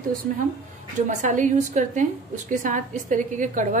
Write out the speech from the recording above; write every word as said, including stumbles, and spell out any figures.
तो उसमें हम जो मसाले यूज़ करते हैं उसके साथ इस तरीके के कड़वा।